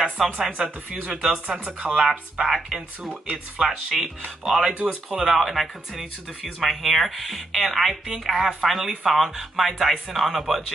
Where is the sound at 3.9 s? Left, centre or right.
Centre.